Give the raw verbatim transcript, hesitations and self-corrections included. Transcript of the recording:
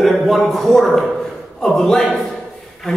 At one quarter of the length. I